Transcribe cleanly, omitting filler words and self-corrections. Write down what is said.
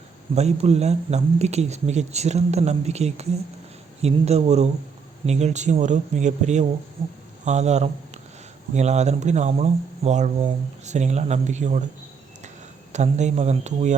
பைபிளில் நம்பிக்கை, மிகச்சிறந்த நம்பிக்கைக்கு இந்த ஒரு நிகழ்ச்சியும் ஒரு மிகப்பெரிய ஆதாரம். ஓகேங்களா? அதன்படி நாமளும் வாழ்வோம். சரிங்களா? நம்பிக்கையோடு. தந்தை, மகன், தூய.